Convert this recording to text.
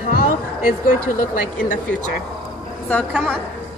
How it's going to look like in the future. So come on.